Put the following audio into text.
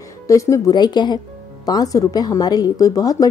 तो इसमें बुराई क्या है? 500 रुपये हमारे लिए कोई बहुत बड़ी।